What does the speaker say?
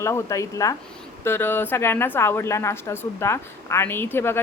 होता इथला. तर सगळ्यांनाच आवडला नाश्तासुद्धा. आणि इथे बघा.